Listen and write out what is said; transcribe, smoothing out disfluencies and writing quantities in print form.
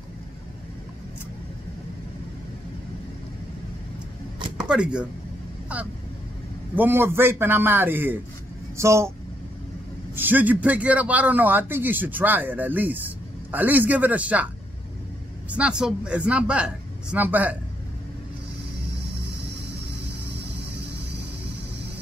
Pretty good. One more vape and I'm out of here. So, should you pick it up? I don't know. I think you should try it at least. At least give it a shot. It's not bad. It's not bad.